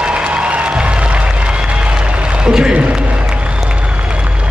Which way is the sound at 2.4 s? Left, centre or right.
Right.